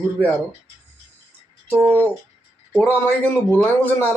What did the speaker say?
ঘুরবে আরও। তো ওরা আমাকে কিন্তু বললো, আমি বলছি না।